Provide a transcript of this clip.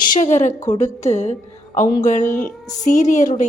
ரட்சகரை கொடுத்து அவங்கள் சீரியருடைய.